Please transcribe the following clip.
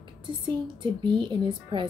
Practicing to be in his presence.